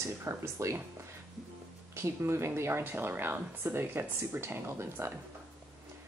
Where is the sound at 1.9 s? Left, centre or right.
Right.